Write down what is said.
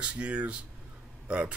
Year's.